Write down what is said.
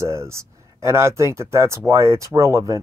Says. And I think that that's why it's relevant.